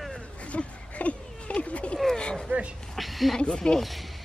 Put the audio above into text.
Nice fish. Nice fish.